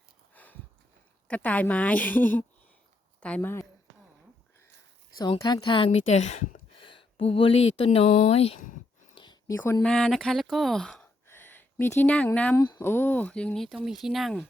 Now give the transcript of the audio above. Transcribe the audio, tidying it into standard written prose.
กระต่ายไม้ ตายไม้ สองข้างทางมีแต่บลูเบอร์รี่ต้นน้อย มีคนมานะคะ แล้วก็มีที่นั่งนำโอ้อย่างนี้ต้องมีที่นั่ง